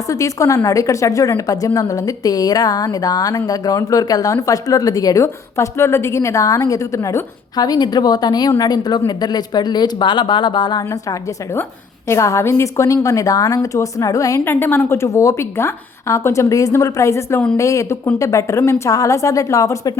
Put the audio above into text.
అసలు తీసుకొని అన్నాడు. ఇక్కడ షర్ట్ చూడండి 1800 ఉంది. తీరా నిదానంగా గ్రౌండ్ ఫ్లోర్కి వెళ్దామని ఫస్ట్ ఫ్లోర్లో దిగాడు. ఫస్ట్ ఫ్లోర్లో దిగి నిదానంగా ఎతుకుతున్నాడు. హవి నిద్రపోతానే ఉన్నాడు. ఇంతలోపు నిద్ర లేచిపోయాడు. లేచి బాల బాల బాల అనడం స్టార్ట్ చేశాడు. ఇక హవిని తీసుకొని ఇంకో నిదానంగా చూస్తున్నాడు. ఏంటంటే మనం కొంచెం ఓపిక్గా కొంచెం రీజనబుల్ ప్రైజెస్లో ఉండే ఎతుక్కుంటే బెటర్. మేము చాలాసార్లు ఇట్లా ఆఫర్స్ పెట్టిన.